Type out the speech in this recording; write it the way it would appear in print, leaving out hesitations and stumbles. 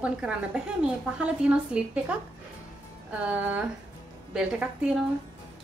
Open කරන්න බැහැ. මේ පහළ තියෙන ස්ලිට් එකක්, බෙල්ට් එකක් තියෙනවා.